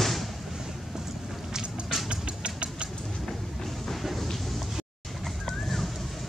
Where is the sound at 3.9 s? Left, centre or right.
Centre.